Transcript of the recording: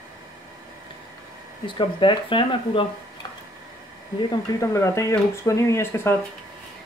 इसका back frame है पूरा, ये कंप्लीट हम लगाते हैं। ये हुक्स बनी हुई हैं इसके साथ।